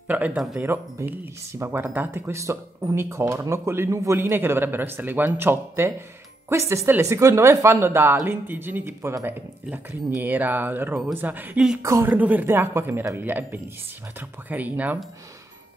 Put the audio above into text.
Però è davvero bellissima, guardate questo unicorno con le nuvoline che dovrebbero essere le guanciotte. Queste stelle secondo me fanno da lentiggini, tipo vabbè, la criniera rosa, il corno verde acqua, che meraviglia, è bellissima, è troppo carina.